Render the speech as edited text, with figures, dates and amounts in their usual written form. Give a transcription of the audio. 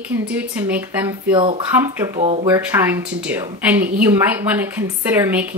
Can do to make them feel comfortable, we're trying to do. And you might want to consider making